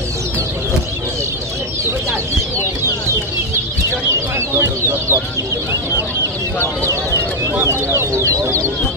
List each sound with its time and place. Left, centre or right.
4.1 s chicken: right
7.6 s speech: right